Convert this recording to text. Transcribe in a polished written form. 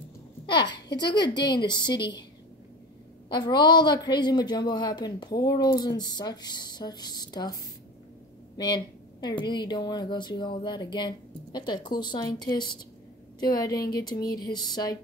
Ah, it's a good day in the city. After all that crazy majumbo happened, portals and such stuff. Man, I really don't want to go through all that again. Met that cool scientist. Too, I didn't get to meet his side.